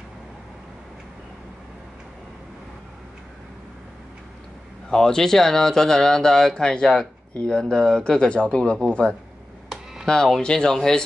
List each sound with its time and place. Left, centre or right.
4.8 s speech: centre